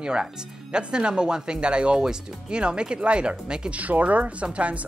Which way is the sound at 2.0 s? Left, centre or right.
Right.